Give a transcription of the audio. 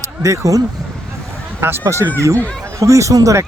দেখুন আশপাশের ভিউ, খুবই সুন্দর।